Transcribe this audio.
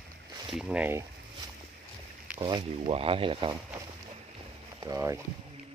Chuyện này có hiệu quả hay là không? Rồi.